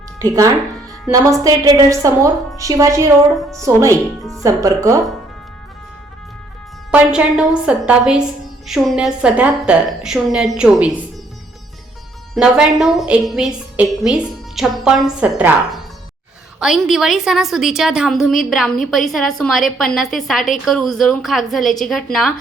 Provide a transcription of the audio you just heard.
ठिकाण नमस्ते ट्रेडर्स समोर, शिवाजी रोड, सोनई. संपर्क 9527077024, 9921215617. ऐन दिवाळी सणासुदीच्या धामधुमीत ब्राह्मणी परिसरात सुमारे 50 ते 60 एकर ऊस जळून खाक झाल्याची घटना.